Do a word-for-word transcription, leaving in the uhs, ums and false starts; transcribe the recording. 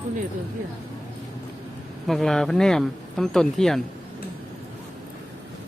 บักหลาพะแนมน้ำต้นเทียน